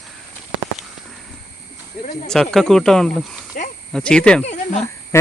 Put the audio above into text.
ചക്കക്കൂട്ടമാണല്ലോ, അത് ചീത്തയാണ്.